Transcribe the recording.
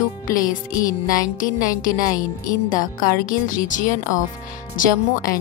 Took place in 1999 in the Kargil region of Jammu and